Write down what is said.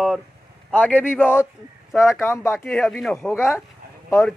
और आगे भी बहुत सारा काम बाकी है, अभी न होगा। और।